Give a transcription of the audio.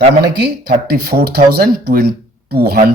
তার মানে কি 34,200।